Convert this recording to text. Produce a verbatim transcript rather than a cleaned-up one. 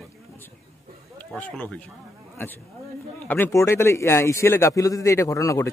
পরস্পর হয়েছে। আচ্ছা, আপনি পুরোটাই তাহলে ইসিএল এর গাফিলতিতে এটা ঘটনা ঘটেছে।